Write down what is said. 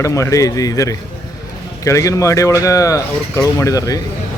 ಮಹಡಿ ಇದೆ ರೀ. ಕೆಳಗಿನ ಮಹಡಿ ಒಳಗೆ ಅವ್ರು ಕಳುವು ಮಾಡಿದಾರೆ ರೀ.